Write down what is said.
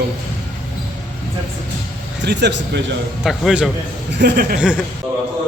Tricepsy. Tricepsy powiedziałem. Tak powiedział. Dobra, to.